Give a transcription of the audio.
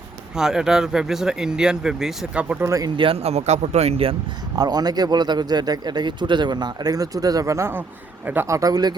আর এটার ফেব্রিক্স হলো Indian fabrics, কাপড়টা হলো ইন্ডিয়ান এবং কাপড়টাও ইন্ডিয়ান। আর অনেকে বলে থাকে যে এটা কি ছুটে যাবে না, এটা কিন্তু ছুটে যাবে না। এটা আটাগুলি।